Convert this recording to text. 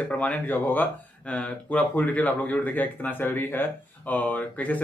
Permanent job होगा। पूरा full detail आप लोग जरूर देखिएगा कितना सैलरी है और कैसे।